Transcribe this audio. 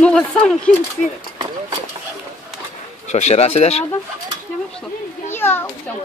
Ну, в самому кінці. Що, ще раз ідеш? Я вийшла.